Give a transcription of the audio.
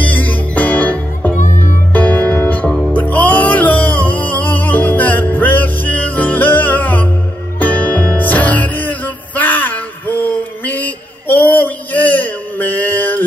But oh Lord, that precious love satisfies for me. Oh yeah, man.